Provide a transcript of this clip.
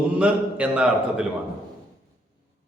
ഒന്ന് എന്ന അർത്ഥത്തിലുമാണ്.